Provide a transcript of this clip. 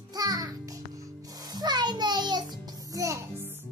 Tak, fajne jest pses.